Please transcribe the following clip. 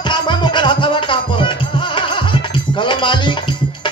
थामे ओकर हथवा कांप। कल मालिक।